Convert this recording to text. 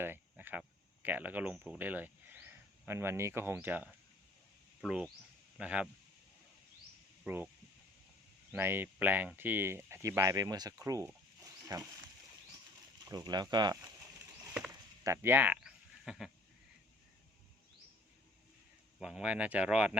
เลยนะครับ แกะแล้วก็ลงปลูกได้เลย วันนี้ก็คงจะ ปลูกนะครับ ปลูก ในแปลงที่อธิบายไปเมื่อสักครู่ ครับ ปลูกแล้วก็ ตัดหญ้า หวังว่าน่าจะรอดนะ